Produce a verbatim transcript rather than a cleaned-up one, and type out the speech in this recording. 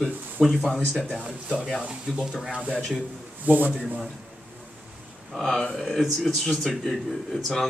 But when you finally stepped out of the dugout, you looked around at you, what went through your mind? Uh, it's it's just a it's an.